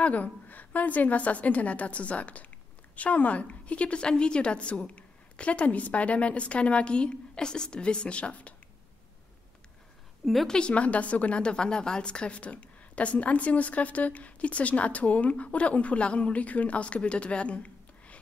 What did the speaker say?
Mal sehen, was das Internet dazu sagt. Schau mal, hier gibt es ein Video dazu. Klettern wie Spider-Man ist keine Magie, es ist Wissenschaft. Möglich machen das sogenannte Van der Waals-Kräfte. Das sind Anziehungskräfte, die zwischen Atomen oder unpolaren Molekülen ausgebildet werden.